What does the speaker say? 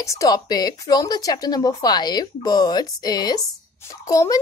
Next topic from the chapter number 5, birds, is common.